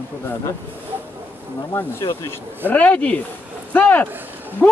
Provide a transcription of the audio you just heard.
Туда, да? Нормально? Все отлично. Ready, set, go!